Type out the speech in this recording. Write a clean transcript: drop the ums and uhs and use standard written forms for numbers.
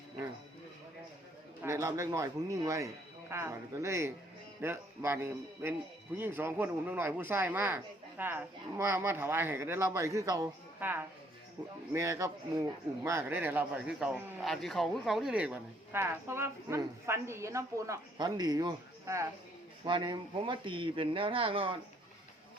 เออได้รับเล็กน้อยผู้หญิงไว้ ค่ะ บาดนี้ก็เลยเนี่ยบาดนี้เป็นผู้หญิงสองคนอุ้มเล็กน้อยผู้ชายมา ค่ะ มาถวายให้ก็ได้รับไว้คือเก่า ค่ะ แม่กับหมู่อุ้มมาก็ได้รับไว้คือเก่าอาจสิเข้าคือเก่าที่เลขบัดนี้ ค่ะ เพราะว่ามันฝันดีอยู่เนาะปู่เนาะ ฝันดีอยู่ ค่ะ ว่านี้ผมมาตีเป็นแนวทางเนาะ